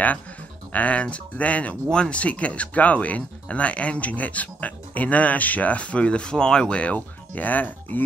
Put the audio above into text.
And then once it gets going and that engine gets inertia through the flywheel, yeah,